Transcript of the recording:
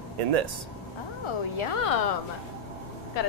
in this. Oh, yum. Got a